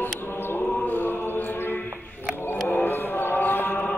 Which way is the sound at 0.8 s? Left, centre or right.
Left.